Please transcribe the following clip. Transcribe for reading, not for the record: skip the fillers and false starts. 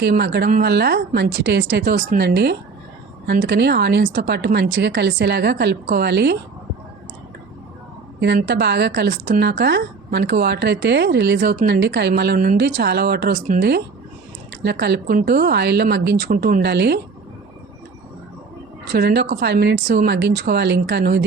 మగ్గడం వల్ల మంచి టేస్ట్ అయితే వస్తుందండి. అందుకని ఆనియన్స్తో పాటు మంచిగా కలిసేలాగా కలుపుకోవాలి. ఇదంతా బాగా కలుస్తున్నాక మనకి వాటర్ అయితే రిలీజ్ అవుతుందండి. కైమాలో నుండి చాలా వాటర్ వస్తుంది. ఇలా కలుపుకుంటూ ఆయిల్లో మగ్గించుకుంటూ ఉండాలి. చూడండి, ఒక 5 మినిట్స్ మగ్గించుకోవాలి ఇంకాను. ఇది.